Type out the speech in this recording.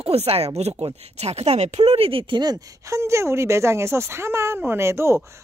무조건 싸요. 무조건. 자, 그 다음에 플로리디티는 현재 우리 매장에서 4만원에도